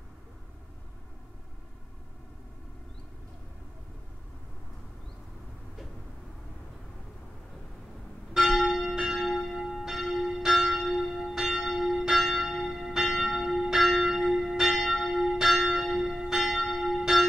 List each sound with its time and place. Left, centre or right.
8.3 s church bell: centre